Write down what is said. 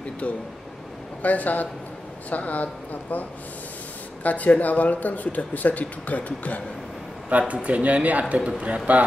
Itu. Makanya saat apa kajian awal itu sudah bisa diduga-duga. Praduganya ini ada beberapa.